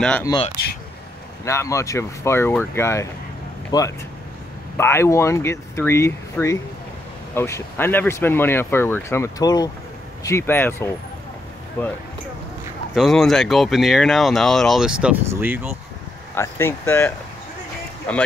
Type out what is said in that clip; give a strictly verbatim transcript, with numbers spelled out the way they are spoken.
Not much. Not much of a firework guy. But buy one, get three free. Oh shit. I never spend money on fireworks. I'm a total cheap asshole. But those ones that go up in the air now, now that all this stuff is legal, I think that I might.